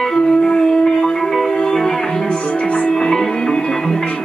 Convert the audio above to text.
Ist das Einige.